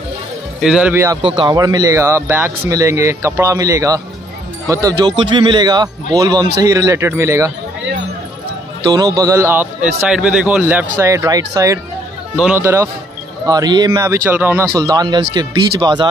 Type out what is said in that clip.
इधर भी आपको कांवड़ मिलेगा, बैग्स मिलेंगे, कपड़ा मिलेगा, मतलब जो कुछ भी मिलेगा बोल बम से ही रिलेटेड मिलेगा। दोनों बगल आप इस साइड भी देखो, left side right side दोनों तरफ। और ये मैं अभी चल रहा हूँ ना सुल्तानगंज के बीच बाज़ार।